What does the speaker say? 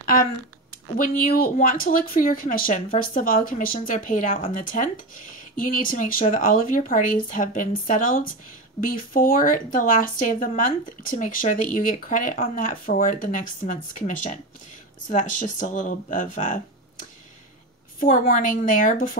When you want to look for your commission, first of all, commissions are paid out on the 10th. You need to make sure that all of your parties have been settled before the last day of the month to make sure that you get credit on that for the next month's commission. So that's just a little of a forewarning there before.